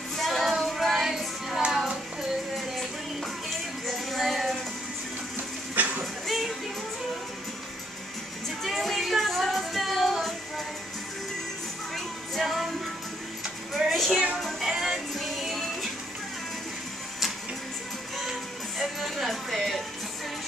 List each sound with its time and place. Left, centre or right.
0.2 s music: centre
1.7 s child singing: centre
2.5 s music: centre
5.8 s music: right
6.2 s music: centre
8.6 s child singing: centre
11.9 s music: centre
13.7 s music: centre
14.1 s music: right
14.6 s music: centre
18.8 s music: centre